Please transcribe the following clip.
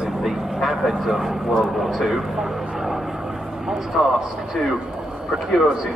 The advent of World War II. His task to procure.